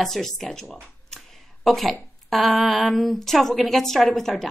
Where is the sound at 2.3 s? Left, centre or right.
Centre.